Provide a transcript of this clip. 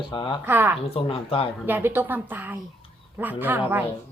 สา ค่ะ ให้มันตกน้ำตาย อย่าไปตกน้ำตายลัดทางไว้